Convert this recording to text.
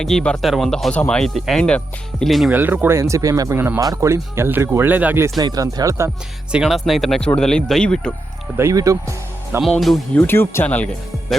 ಬರ್ತಾ ಇರುವಂಥ ಹೊಸ ಮಾಹಿತಿ. ಆ್ಯಂಡ್ ಇಲ್ಲಿ ನೀವೆಲ್ಲರೂ ಕೂಡ NCPI ಮ್ಯಾಪಿಂಗನ್ನು ಮಾಡ್ಕೊಳ್ಳಿ. ಎಲ್ರಿಗೂ ಒಳ್ಳೇದಾಗಲಿ ಸ್ನೇಹಿತರು ಅಂತ ಹೇಳ್ತಾ ಸಿಗೋಣ ಸ್ನೇಹಿತರೆ ನೆಕ್ಸ್ಟ್ ವಿಡಿಯೋದಲ್ಲಿ. ದಯವಿಟ್ಟು ದಯವಿಟ್ಟು ನಮ್ಮ ಒಂದು ಯೂಟ್ಯೂಬ್ ಚಾನಲ್ಗೆ.